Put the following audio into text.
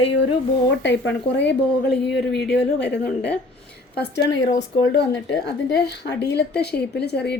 ഈ ഒരു ബോ ടൈപ്പാണ്. കുറേ ബോകൾ ഈ ഒരു വീഡിയോയിൽ വരുന്നുണ്ട്. ഫസ്റ്റ് ആണ് ഈ റോസ് ഗോൾഡ് വന്നിട്ട് അതിന്റെ അടിയിലത്തെ ഷേപ്പിൽ ചെറിയ.